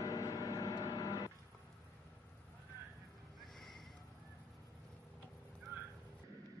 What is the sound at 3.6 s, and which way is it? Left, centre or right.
Horse, centre.